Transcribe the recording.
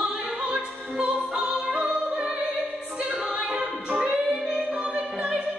My heart, though far away, still I am dreaming of it night.